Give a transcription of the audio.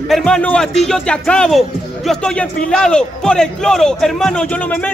Hermano, a ti yo te acabo. Yo estoy empilado por el cloro. Hermano, yo no me meto.